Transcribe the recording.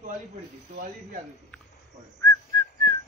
ତୋଆଲି ପଡ଼ିଛି, ତୋଆଲି ବି ଆଗୁଛି।